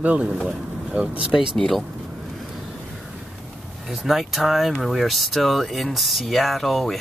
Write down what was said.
Building in the way of the Space Needle. It's nighttime and we are still in Seattle. We